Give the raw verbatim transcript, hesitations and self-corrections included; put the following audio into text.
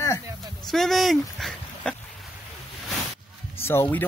Swimming! So we don't.